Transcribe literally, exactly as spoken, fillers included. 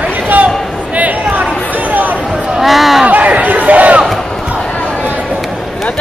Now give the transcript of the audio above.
Ah.